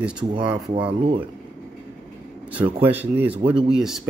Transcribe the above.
Is too hard for our Lord. So the question is, what do we expect?